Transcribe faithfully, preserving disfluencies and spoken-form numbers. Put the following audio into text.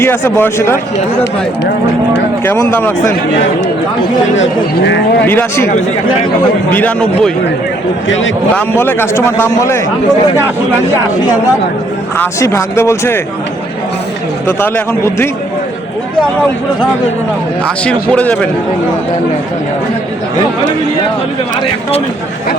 কি আছে বয়স এটা? কেমন দাম রাখছেন? বিরাশি, বিরানব্বই। দাম বলে কাস্টমার? দাম বলে আশি ভাঙতে বলছে। তো তাহলে এখন বুদ্ধি আশির উপরে যাবেন।